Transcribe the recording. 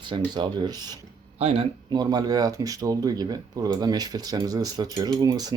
Filtremizi alıyoruz. Aynen normal V60'da olduğu gibi burada da mesh filtremizi ıslatıyoruz. Bunu